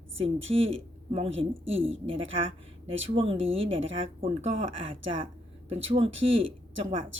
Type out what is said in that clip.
สิ่งที่มองเห็นอีกเนี่ยนะคะในช่วงนี้เนี่ยนะคะคุณก็อาจจะเป็นช่วงที่จังหวะ